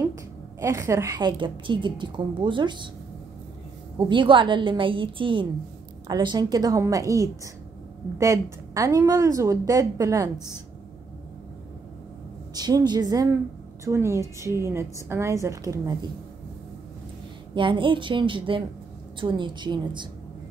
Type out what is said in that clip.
آخر حاجة بتيجي ال decomposers، وبيجوا على اللي ميتين، علشان كده هم eat dead animals و dead plants. Change them to nutrients. أنا عايزة الكلمة دي، يعني إيه change them to nutrients؟